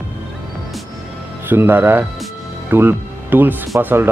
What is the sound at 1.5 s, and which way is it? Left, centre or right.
Speech, right.